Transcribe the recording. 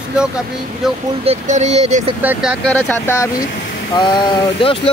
लोग अभी video full देखते रहिए, देख सकते हैं क्या कर रहा छाता अभी। दोस्त लोग।